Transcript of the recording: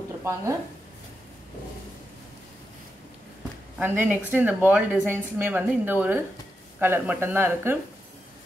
கொடுத்துருப்பாங்க. And then next இந்த பால் டிசைன்ஸ்லுமே வந்து இந்த ஒரு கலர் மட்டும்தான் இருக்குது.